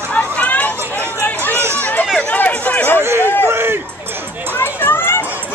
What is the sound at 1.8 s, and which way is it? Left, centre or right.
Chatter, left.